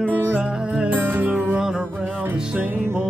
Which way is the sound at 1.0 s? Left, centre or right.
Right.